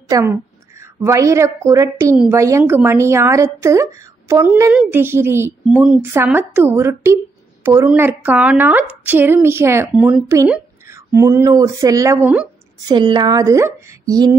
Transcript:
தம் வைரக் குறட்டின் வயங்கு மணியாரத்து பொன்னந் திகிரி முன் சமத்து உருட்டிப் பொருநர் காணாச் செருமிக முன்பின் முன்னோர் செல்லவும் செல்லாது.